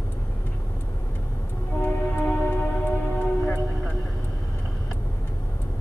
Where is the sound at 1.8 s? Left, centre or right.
Left.